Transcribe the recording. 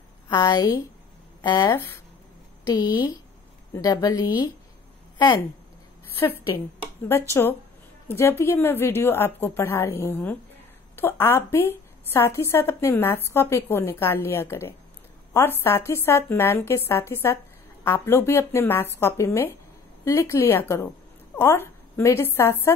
I F T E E N 15। बच्चों, जब ये मैं वीडियो आपको पढ़ा रही हूँ तो आप भी साथ ही साथ अपने मैथ्स कॉपी को निकाल लिया करें और साथ ही साथ मैम के साथ ही साथ आप लोग भी अपने मैथ्स कॉपी में लिख लिया करो और मेरे साथ साथ।